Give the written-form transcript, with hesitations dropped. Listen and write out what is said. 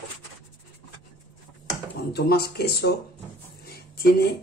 Cuanto más queso tiene,